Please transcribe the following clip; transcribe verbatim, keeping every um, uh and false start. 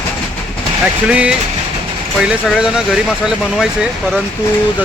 Actually पहिले सगळेजण घरी मसाले बनवायचे, परंतु.